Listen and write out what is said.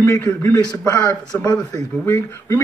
We may survive some other things, but we may.